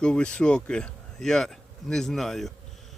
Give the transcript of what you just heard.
Високе, я не знаю.